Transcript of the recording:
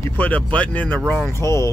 You put a button in the wrong hole.